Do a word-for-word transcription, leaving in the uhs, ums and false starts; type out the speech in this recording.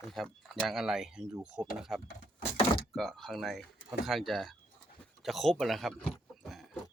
นี่ครับยางอะไหล่ยังอยู่ครบนะครับ ก็ข้างในค่อนข้างจะจะครบอะนะครับอ่า